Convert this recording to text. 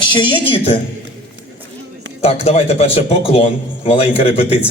Ще є діти? Так, давайте перше поклон. Маленька репетиція.